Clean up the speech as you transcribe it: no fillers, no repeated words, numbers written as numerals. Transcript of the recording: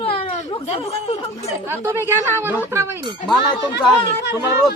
तुम्ही घ्या ना, आम्हाला उतरा वहिनी. मान आहे तुमचा आज तुम्हाला रोज.